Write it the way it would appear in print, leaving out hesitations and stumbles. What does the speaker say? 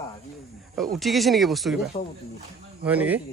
উটি গৈছে নেকি বস্তু কিবা? হয় নেকি?